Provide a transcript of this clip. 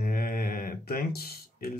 Tanque, ele.